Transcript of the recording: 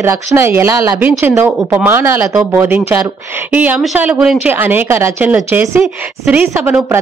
రక్షణ ఎలా లభించిందో ఉపమానాలతో బోధించారు. ఈ అంశాల గురించి అనేక రచనలు చేసి శ్రీ సభను